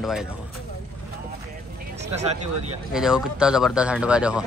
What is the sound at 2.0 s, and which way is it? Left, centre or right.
Speech, right.